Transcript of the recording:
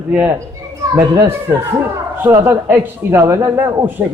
Diye Medresesi sonradan ek ilavelerle o şekilde.